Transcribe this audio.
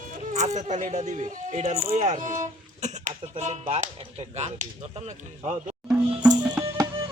হাতে তালি এটা দিবি, এটা লইয়া আর কি হাতে তালি বাই একটা একটা দিবি। ধরতাম নাকি? হ্যাঁ।